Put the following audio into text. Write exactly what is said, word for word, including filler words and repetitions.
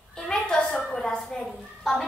Είμαι τόσο κουρασμένη. Πάμε.